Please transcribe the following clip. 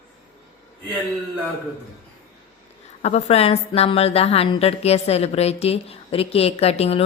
എല്ലാവർക്കും എത്തും. അപ്പോൾ ഫ്രണ്ട്സ്, നമ്മൾ 100K celebrate ഒരു കേക്ക് കട്ടിങ്ങിലൂടെ.